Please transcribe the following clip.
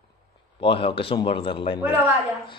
Ojo, que es un borderline. Bueno, vaya.